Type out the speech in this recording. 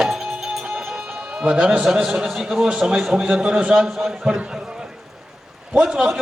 વધારે સરસ નથી કરવો, સમય ખૂબ જતો રહ્યો છે, પણ પાંચ વાક્યો.